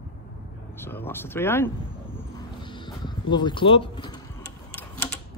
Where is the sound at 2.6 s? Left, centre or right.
Centre.